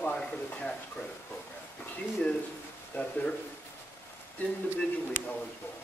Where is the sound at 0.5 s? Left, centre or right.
Left.